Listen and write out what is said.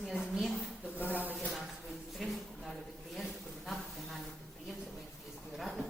Змін до програми фінансової підтримки комунального підприємства, комбінату комунальних підприємств Волинської міської ради.